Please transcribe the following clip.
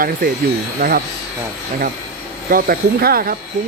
การเกษตรอยู่นะครับ นะครับ ก็แต่คุ้มค่าครับคุ้ม